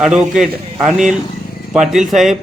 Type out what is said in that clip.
Advocate Anil Patil Saheb.